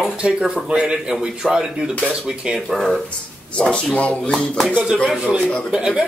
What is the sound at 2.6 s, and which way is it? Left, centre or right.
Speech, centre.